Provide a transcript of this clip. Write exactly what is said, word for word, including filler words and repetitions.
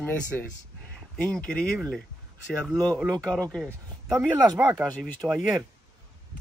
Meses. Increíble. O sea, lo, lo caro que es. También las vacas, he visto ayer.